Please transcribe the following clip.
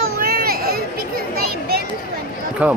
Where it is because they've been to it. Come.